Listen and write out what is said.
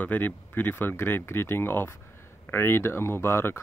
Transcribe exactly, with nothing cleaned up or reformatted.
A very beautiful, great greeting of Eid Mubarak.